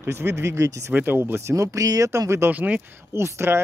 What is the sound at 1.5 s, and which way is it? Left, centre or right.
Speech, right.